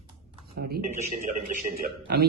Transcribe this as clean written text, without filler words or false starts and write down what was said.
Sorry. English India, English India. আমি।